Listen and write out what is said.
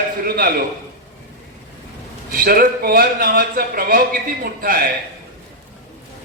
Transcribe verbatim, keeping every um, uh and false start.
फिरून आलो. शरद पवार नावाचा प्रभाव किती मोठा आहे.